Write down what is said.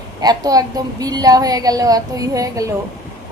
এত একদম বিল্লা হয়ে গেল, এত ই হয়ে গেল।